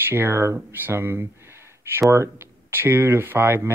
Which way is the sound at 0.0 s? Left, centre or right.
Right.